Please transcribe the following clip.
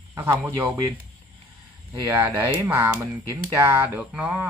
nó không có vô pin. Thì để mà mình kiểm tra được nó.